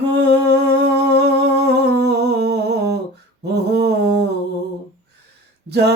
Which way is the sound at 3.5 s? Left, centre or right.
Right.